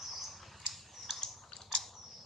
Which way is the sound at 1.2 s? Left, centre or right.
Left.